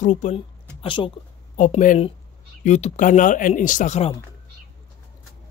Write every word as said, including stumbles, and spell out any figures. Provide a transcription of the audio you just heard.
Groepen, als ook op mijn YouTube kanaal en Instagram.